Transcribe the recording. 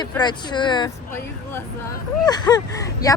Працює. В моих глазах. Я.